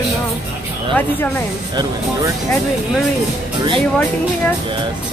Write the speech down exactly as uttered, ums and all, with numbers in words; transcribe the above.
No. What is your name? Edwin. Yours? Edwin, Marie. Marie. Are you working here? Yes.